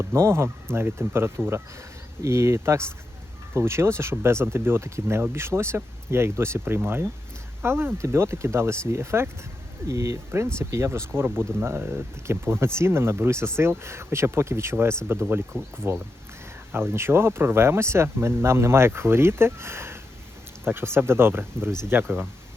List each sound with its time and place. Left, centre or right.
0.0 s speech: right